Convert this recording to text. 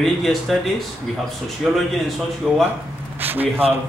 Religious studies, we have sociology and social work, we have